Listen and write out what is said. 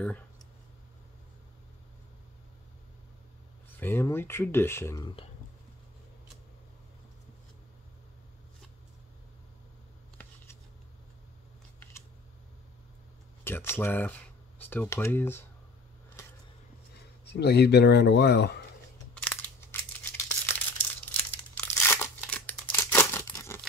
Family tradition. Getzlaf still plays. Seems like he's been around a while.